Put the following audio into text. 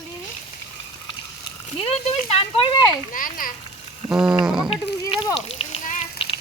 দিদুন, তুমি স্নান করবে? না না। তোমাকে একটু ভিজিয়ে দেবো।